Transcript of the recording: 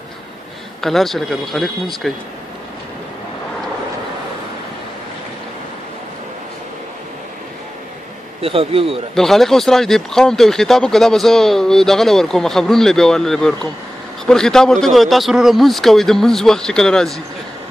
قلار چې لکه خالق مونږ کوي. د خالق اوس راځي د قوم ته خطاب وکړه، دا به زه دغه له ورکوم، خبرونه له به ورکوم. خپل خطاب ورته کوي، تاسو وروره مونږ کوئ، د مونږ وخت چې کله راځي.